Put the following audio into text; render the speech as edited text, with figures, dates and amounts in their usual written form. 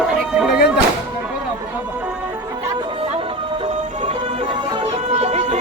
तिकडे गेलता.